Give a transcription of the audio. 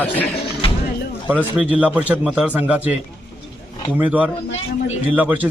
पळस्पे जिल्हा परिषद मतदारसंघाचे उमेदवार जिल्हा परिषद.